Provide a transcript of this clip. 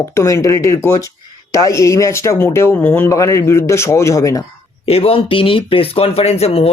শক্ত মেন্টালিটির কোচ, তাই এই ম্যাচটা মোটেও মোহনবাগানের বিরুদ্ধে সহজ হবে না। এবং তিনি প্রেস কনফারেন্সে মোহন